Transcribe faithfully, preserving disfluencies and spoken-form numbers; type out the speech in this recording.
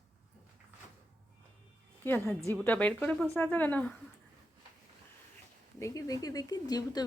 কি হলো, জিভটা বের করে বসে আছে কেন? দেখি দেখি দেখি, জিভটা।